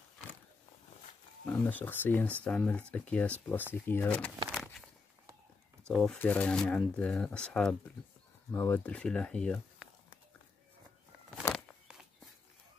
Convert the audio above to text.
أنا شخصيا استعملت أكياس بلاستيكية متوفرة يعني عند أصحاب المواد الفلاحية.